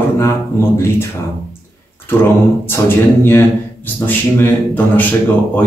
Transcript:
Modlitwa, którą codziennie wznosimy do naszego